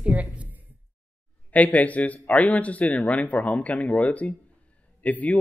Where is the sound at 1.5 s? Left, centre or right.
Left.